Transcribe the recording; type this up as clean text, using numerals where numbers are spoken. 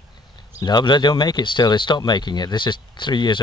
No, they don't make it still. They stopped making it. This is 3 years.